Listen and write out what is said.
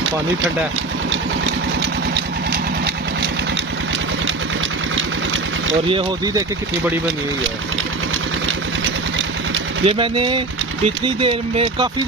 पानी ठंडा है। और ये होदी देखे कितनी बड़ी बनी हुई है। ये मैंने इतनी देर में काफ़ी।